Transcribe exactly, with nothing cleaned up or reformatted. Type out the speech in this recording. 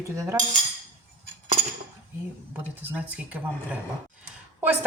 Один раз і будете знати, скільки вам треба. Ось.